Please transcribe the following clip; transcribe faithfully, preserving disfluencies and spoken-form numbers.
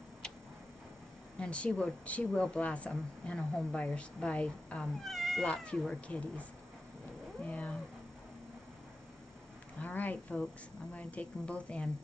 And she will, she will blossom in a home by her, by um, a lot fewer kitties. Yeah. All right, folks. I'm gonna take them both in.